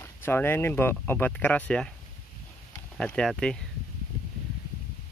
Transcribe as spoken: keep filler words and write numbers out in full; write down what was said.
Soalnya ini obat keras ya. Hati-hati.